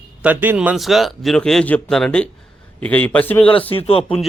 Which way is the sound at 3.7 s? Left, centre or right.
Left.